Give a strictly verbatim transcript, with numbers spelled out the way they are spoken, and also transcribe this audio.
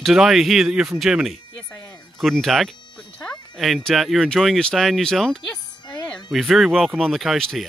Did I hear that you're from Germany? Yes, I am. Guten Tag. Guten Tag. And uh, you're enjoying your stay in New Zealand? Yes, I am. We're very welcome on the coast here.